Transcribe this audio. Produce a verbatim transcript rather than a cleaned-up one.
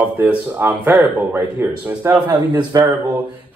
Of this um, variable right here. So instead of having this variable